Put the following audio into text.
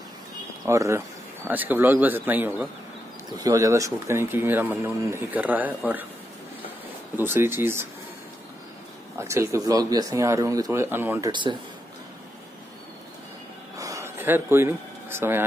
और आज का व्लॉग बस इतना ही होगा, क्योंकि और ज़्यादा शूट करने की भी मेरा मन नहीं कर रहा है। और दूसरी चीज़, आजकल के व्लॉग भी ऐसे ही आ रहे होंगे थोड़े अनवांटेड से। खैर कोई नहीं, समय।